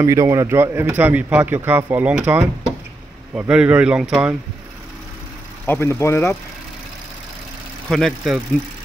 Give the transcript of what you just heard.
You don't want to drive, every time you park your car for a long time, for a very, very long time, open the bonnet up, connect the